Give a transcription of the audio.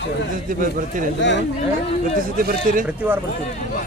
ಪ್ರತಿ ಸತಿ ಬರ್ತೀರಿ ನೀವು? ಪ್ರತಿ ಸತಿ ಬರ್ತೀರಿ? ಪ್ರತಿ ವಾರ ಬರ್ತೀವಿ.